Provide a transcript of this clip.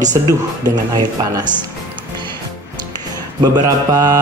Diseduh dengan air panas. Beberapa